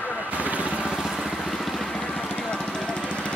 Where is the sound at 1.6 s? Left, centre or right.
Centre.